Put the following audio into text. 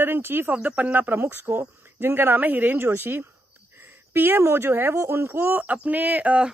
In chief of the पन्ना प्रमुख को, जिनका नाम है हिरेन जोशी, पीएमओ जो है वो उनको अपने